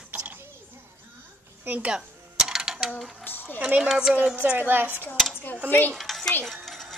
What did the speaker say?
And go. Okay. How many marbles are left? Let's go. How many? Three.